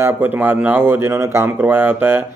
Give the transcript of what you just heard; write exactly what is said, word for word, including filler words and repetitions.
आपको एतमाद ना हो, जिन्होंने काम करवाया होता है।